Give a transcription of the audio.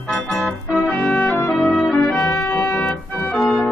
(no speech)